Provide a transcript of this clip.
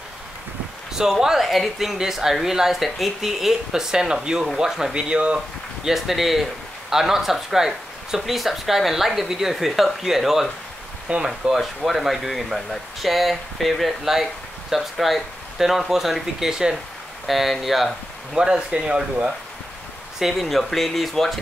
So while editing this, I realized that 88% of you who watched my video yesterday are not subscribed. So please subscribe and like the video if it helped you at all. Oh my gosh, what am I doing in my life? Share, favorite, like, subscribe, turn on post notification, and yeah, what else can you all do? Huh? Save in your playlist, watch it.